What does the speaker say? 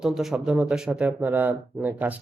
অত্যন্ত সাবধানতার সাথে আপনারা কাজ।